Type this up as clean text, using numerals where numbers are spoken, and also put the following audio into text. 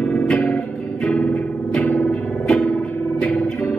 (no speech)